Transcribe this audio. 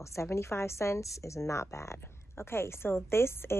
75 cents is not bad. Okay, so this